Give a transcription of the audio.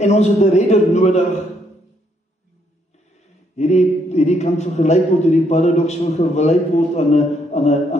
En ons het 'n redder nodig. Hierdie kan vergelyk word, hierdie paradoks kan vergelyk word aan 'n.